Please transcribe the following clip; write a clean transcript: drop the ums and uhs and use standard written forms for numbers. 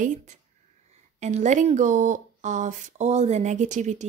And letting go of all the negativity.